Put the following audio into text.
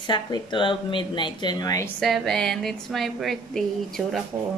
Exactly 12 midnight, January 7. It's my birthday. Tsura ko.